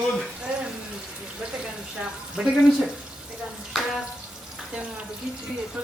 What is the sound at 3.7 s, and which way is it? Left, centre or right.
Speech, centre.